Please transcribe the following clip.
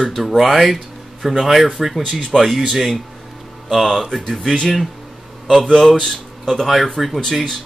Are derived from the higher frequencies by using a division of those, of the higher frequencies.